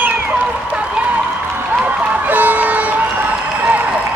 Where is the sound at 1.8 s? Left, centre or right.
Right.